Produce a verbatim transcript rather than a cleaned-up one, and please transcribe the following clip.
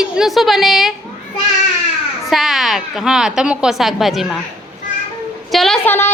નું શું બને? શાક. હા, તો મૂકો શાકભાજીમાં. ચલો સના.